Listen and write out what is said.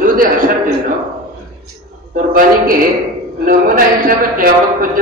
ওজুদে আসার জন্য কোরবানিকে নমুনা হিসাবে কিয়ামত পর্যন্ত।